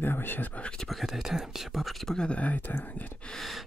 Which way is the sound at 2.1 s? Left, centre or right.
Left.